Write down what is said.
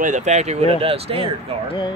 Way the factory would have done a standard car.